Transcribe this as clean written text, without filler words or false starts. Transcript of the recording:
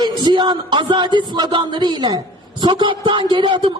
Jiyan Azadi sloganları ile sokaktan geri adım.